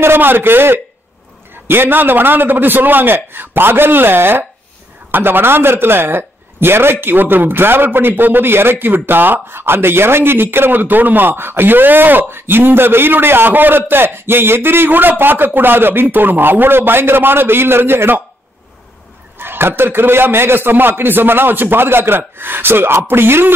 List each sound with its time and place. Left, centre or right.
0.0 s a man's voice: right
19.3 s a man's voice: right